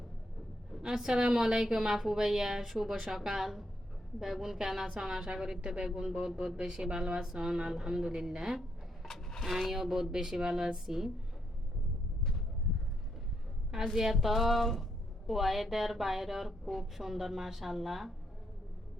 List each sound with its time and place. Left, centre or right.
0.8 s a woman's voice: centre
9.0 s a sound: centre
9.5 s a woman's voice: centre
13.9 s a woman's voice: centre